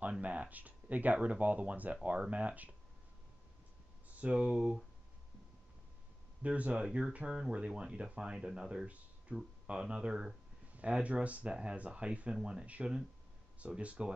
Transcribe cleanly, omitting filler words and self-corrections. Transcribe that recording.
Unmatched. It got rid of all the ones that are matched. So there's a your turn where they want you to find another address that has a hyphen when it shouldn't. So just go